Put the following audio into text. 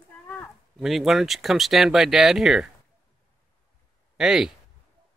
Why don't you come stand by Dad here? Hey.